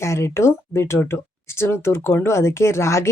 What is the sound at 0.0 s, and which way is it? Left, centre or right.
Speech, left.